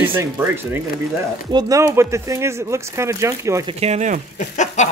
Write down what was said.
Anything breaks, it ain't going to be that. Well, no, but the thing is, it looks kind of junky like a Can-Am.